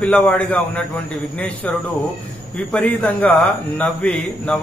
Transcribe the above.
పిల్లవాడిగా ఉన్నటువంటి విఘ్నేశ్వరుడు విపరీతంగా నవ్వి.